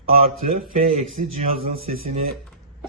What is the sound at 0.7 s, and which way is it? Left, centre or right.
A man's voice, right.